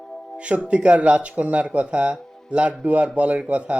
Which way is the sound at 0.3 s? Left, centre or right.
Right.